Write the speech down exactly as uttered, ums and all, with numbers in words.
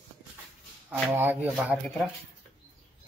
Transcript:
और आ गया बाहर की तरफ।